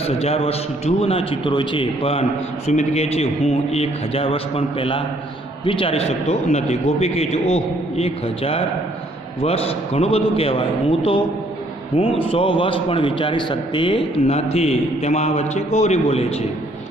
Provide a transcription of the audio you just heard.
10,000 વર્ષ જૂના ચિત્રો છે, પણ સુમિત કહે છે, હું 1000 વર્ષ પણ પહેલાં વિચારી શકતો નથી. ગોપી કહે છે, ઓહ, 1000 વર્ષ ઘણું બધું કહેવાય, હું 100 વર્ષ પણ વિચારી શકતી નથી. તેમાં વચ્ચે ગૌરી બોલે છે.